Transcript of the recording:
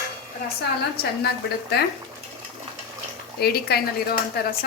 ರಸ ಎಲ್ಲ ಚೆನ್ನಾಗಿ ಬಿಡುತ್ತೆ, ಏಡಿಕಾಯಿನಲ್ಲಿರೋ ಅಂಥ ರಸ.